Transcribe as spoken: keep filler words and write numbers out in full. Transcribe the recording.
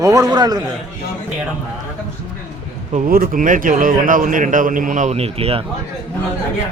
ஒவ்வொரு ஊராக எழுதுங்க. இப்போ ஊருக்கு மேற்கே உள்ள ஒன்றா ஒன்று, ரெண்டாவது ஒன்று, மூணாவது ஒன்று இருக்கு இல்லையா?